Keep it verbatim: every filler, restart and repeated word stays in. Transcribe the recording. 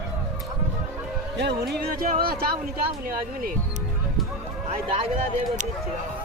এ উনি হচ্ছে ও চাপনি চাপনি এক মিনিট, আমি দাগ দা দেখো দিচ্ছি।